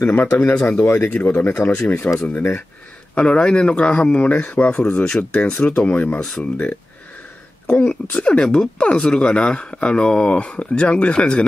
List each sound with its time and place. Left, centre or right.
0.1 s speech: left
0.8 s speech: left
1.1 s speech: left
6.2 s speech: centre
7.7 s speech: centre